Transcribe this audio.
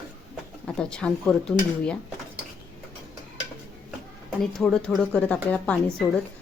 आता छान परतून घेऊया आणि थोडं थोडं करत आपल्याला पाणी सोडत.